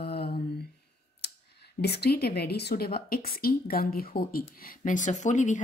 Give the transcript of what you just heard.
Diskrete værdi, så det var xi gange hi. Men selvfølgelig vi har.